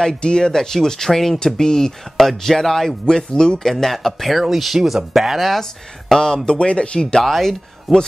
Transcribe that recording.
Idea that she was training to be a Jedi with Luke and that apparently she was a badass. The way that she died was